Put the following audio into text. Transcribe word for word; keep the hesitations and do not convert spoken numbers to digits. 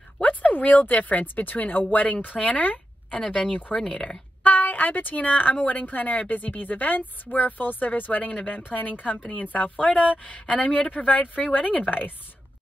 What's the real difference between a wedding planner and a venue coordinator? Hi, I'm Bettina. I'm a wedding planner at Busy Bees Events. We're a full-service wedding and event planning company in South Florida, and I'm here to provide free wedding advice.